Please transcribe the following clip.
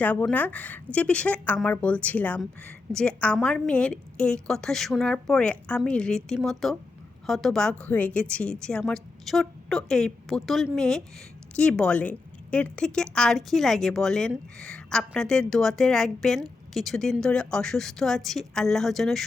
যাব না। যে বিষয়ে আমার বলছিলাম যে আমার মেয়ের এই কথা শোনার পরে আমি রীতিমতো হতবাক হয়ে গেছি যে আমার ছোট্ট এই পুতুল মেয়ে কি বলে, এর থেকে আর কি লাগে বলেন। আপনাদের দোয়াতে রাখবেন। কিছুদিন ধরে অসুস্থ আছি, আল্লাহ যেন।